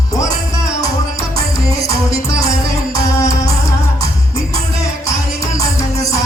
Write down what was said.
ഓടണ്ട ഓടണ്ട പെണ്ണെ, ഓടി തളരേണ്ട, നിന്നുടെ കാര്യങ്ങളല്ല.